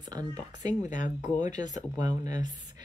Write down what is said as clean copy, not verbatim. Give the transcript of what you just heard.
Unboxing with our gorgeous wellness.